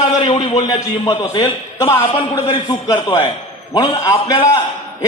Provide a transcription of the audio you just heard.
जर एवढी बोलण्याची हिंमत असेल तर मग आपण कुठेतरी चूक करतोय. म्हणून आपल्याला हे.